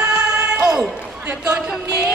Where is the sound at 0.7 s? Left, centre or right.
Centre.